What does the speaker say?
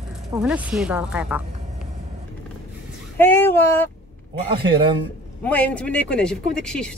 وهنا السميده رقيقه. ايوا وأخيرا. المهم نتمنى يكون عجبكم داكشي.